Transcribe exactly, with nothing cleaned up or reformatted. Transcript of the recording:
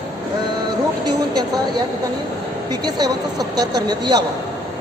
अ, रोख देऊन त्यांचा या ठिकाणी पी के साहेबांचा सत्कार करण्यात यावा.